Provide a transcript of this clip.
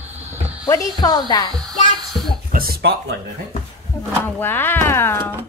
What do you call that? That's a spotlight, I think. Oh, wow.